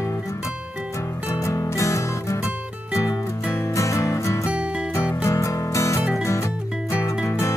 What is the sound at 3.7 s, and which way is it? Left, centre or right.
Music, left.